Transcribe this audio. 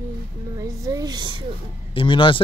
Immunization. Immunization.